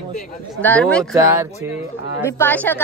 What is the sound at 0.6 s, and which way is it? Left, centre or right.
Speech, centre.